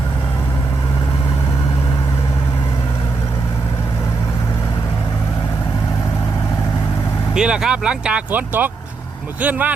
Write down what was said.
นี่แหละครับหลังจากฝนตกเมื่อคืนว่า